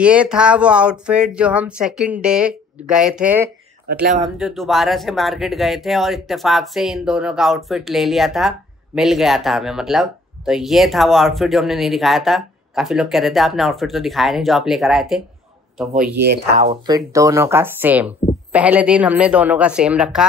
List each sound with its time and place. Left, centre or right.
0.0 s speech: centre
3.8 s speech: right
4.2 s speech: centre
16.2 s speech: right
16.6 s speech: centre